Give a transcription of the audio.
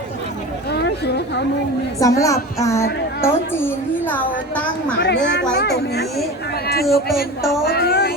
สำหรับ โต๊ะจีนที่เราตั้งหมายเลขไว้ตรงนี้ คือเป็นโต๊ะที่